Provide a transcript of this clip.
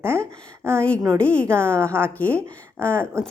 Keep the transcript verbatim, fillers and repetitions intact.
ಈಗ ನೋಡಿ, ಈಗ ಹಾಕಿ. ಒಂದು.